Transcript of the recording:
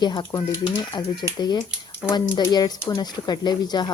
ಹಾಕ್ಕೊಂಡಿದ್ದೀನಿ. ಅದ್ರ ಜೊತೆಗೆ 1-2 ಸ್ಪೂನಷ್ಟು ಕಡಲೆ ಬೀಜ.